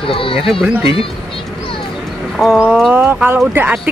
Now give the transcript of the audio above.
Sudah punya, saya berhenti. Oh, kalau udah adik.